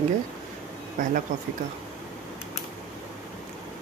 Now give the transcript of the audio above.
पहला कॉफ़ी का।